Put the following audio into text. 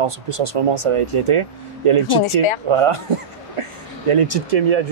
En plus, en ce moment, ça va être l'été. Il y a les petites On espère. Voilà. Il y a les petites kémias du